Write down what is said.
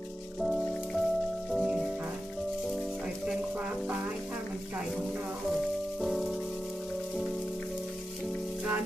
นี่นะคะ ใส่แตงกวาไปข้าวมันไก่ของเรา ร้าน